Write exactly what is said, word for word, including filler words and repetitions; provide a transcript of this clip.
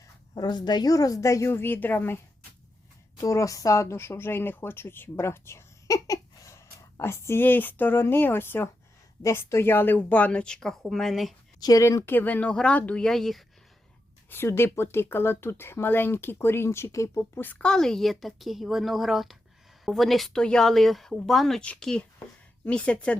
Роздаю, роздаю відрами ту розсаду, що вже й не хочуть брати. А з цієї сторони, ось, о, де стояли в баночках у мене черенки винограду, я їх сюди потикала. Тут маленькі корінчики попускали, є такий виноград. Вони стояли у баночки місяця.